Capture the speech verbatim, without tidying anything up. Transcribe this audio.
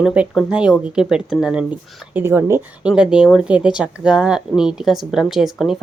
పెట్టుకుంటున్నా, యోగికి పెడుతున్నానండి. ఇదిగోండి, ఇంకా దేవుడికి అయితే చక్కగా నీట్గా శుభ్రం చేసుకొని.